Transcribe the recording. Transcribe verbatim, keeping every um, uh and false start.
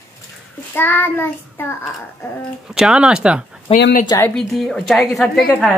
चाय नाश्ता। चाय नाश्ता भाई हमने चाय पी थी और चाय के साथ क्या क्या खाया?